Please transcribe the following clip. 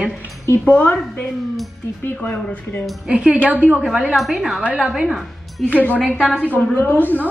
Y por 20 y pico euros, creo. Es que ya os digo que vale la pena, vale la pena. Y se conectan así con Bluetooth, ¿no?